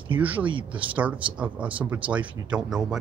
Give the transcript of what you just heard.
Usually the start of somebody's life, you don't know much.